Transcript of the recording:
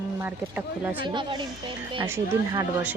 মার্কেটটা খোলা ছিল, আর সেদিন হাট বসে।